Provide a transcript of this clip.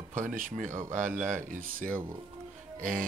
Punishment of Allah is severe. And